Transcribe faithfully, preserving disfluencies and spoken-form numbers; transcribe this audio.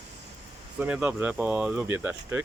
W sumie dobrze, bo lubię deszczyk.